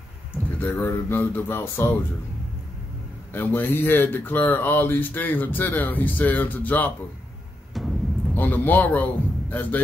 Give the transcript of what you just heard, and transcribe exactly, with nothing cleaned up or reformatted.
There goes another devout soldier. And when he had declared all these things unto them, he said unto Joppa, on the morrow, as they